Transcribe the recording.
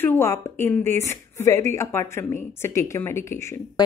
Threw up in this very apart from me. So take your medication.